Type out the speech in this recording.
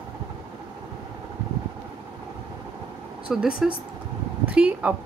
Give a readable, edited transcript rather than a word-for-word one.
So this is 3 up.